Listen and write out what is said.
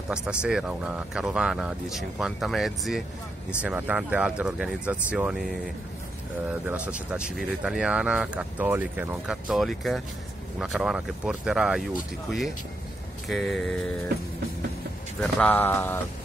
Stasera una carovana di 50 mezzi insieme a tante altre organizzazioni della società civile italiana, cattoliche e non cattoliche, una carovana che porterà aiuti qui, che verrà